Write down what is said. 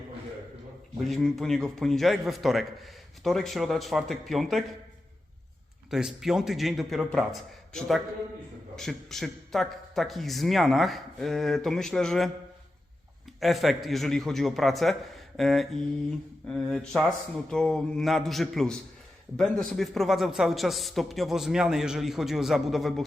Byliśmy po niego w poniedziałek, we wtorek. Wtorek, środa, czwartek, piątek. To jest piąty dzień dopiero prac. Przy takich zmianach to myślę, że efekt, jeżeli chodzi o pracę i czas, no to na duży plus. Będę sobie wprowadzał cały czas stopniowo zmiany, jeżeli chodzi o zabudowę, bo